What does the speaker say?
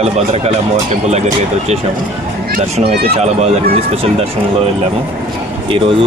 భద్రకాళి అమ్మవారి టెంపుల్ దగ్గరికి అయితే వచ్చేసాము. దర్శనం అయితే చాలా బాగా జరిగింది. స్పెషల్ దర్శనంలో వెళ్ళాము. ఈరోజు.